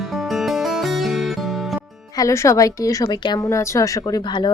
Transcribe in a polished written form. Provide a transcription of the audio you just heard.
Hello সবাইকে, সবাই কেমন আছো? আশা করি ভালো।